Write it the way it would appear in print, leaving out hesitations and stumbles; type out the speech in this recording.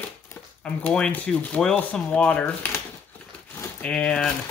I'm going to boil some water and